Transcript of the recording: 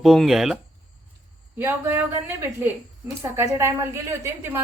पाहून घ्यायला. योगा योगा नाही भेटले. मी सकाळच्या टायमाला गेले होते आणि ते.